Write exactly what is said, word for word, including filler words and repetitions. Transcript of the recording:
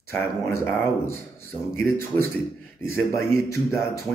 Taiwan is ours. So don't get it twisted. They said by year two thousand twenty.